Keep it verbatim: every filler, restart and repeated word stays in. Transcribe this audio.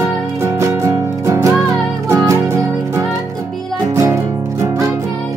Why, why do we have to be like this? I can't.